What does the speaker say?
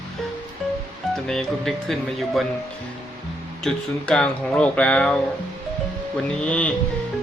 ตอนนี้ก็ได้ขึ้นมาอยู่บน จุดศูนย์กลางของโลกแล้ว วันนี้